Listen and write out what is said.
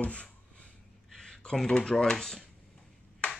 Comgo drives.